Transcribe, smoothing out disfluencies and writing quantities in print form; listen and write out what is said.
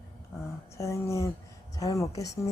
사장님 잘 먹겠습니다.